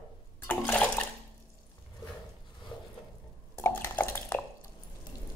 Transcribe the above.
(no speech)